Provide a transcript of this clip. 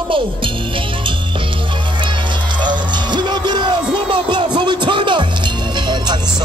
More. We gonna get ass one more block before we turn up.